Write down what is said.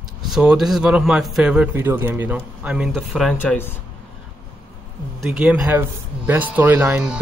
So this is one of my favorite video game, you know, I mean the franchise. The game have best storyline,